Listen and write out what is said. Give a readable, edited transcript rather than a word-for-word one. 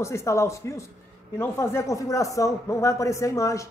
Você instalar os fios e não fazer a configuração, não vai aparecer a imagem.